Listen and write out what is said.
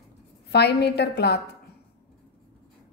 5 meter cloth.